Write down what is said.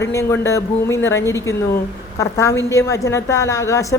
കാരുണ്യം കൊണ്ട് ഭൂമി നിറഞ്ഞിരിക്കുന്നു. കർത്താവിന്റെ വചനത്താൽ ആകാശം.